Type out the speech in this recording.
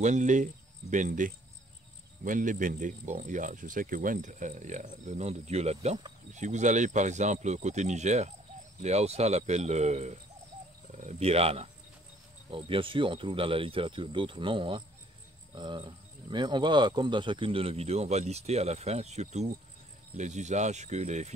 Wenle Bende. Wenle Bende. Bon, je sais que Wend, il y a le nom de Dieu là-dedans. Si vous allez par exemple côté Niger, les Hausa l'appellent Birana. Bon, bien sûr, on trouve dans la littérature d'autres noms, hein. Mais on va, comme dans chacune de nos vidéos, on va lister à la fin surtout les usages que les